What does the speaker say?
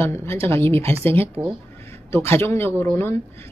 환자가 이미 발생했고, 또 가족력으로는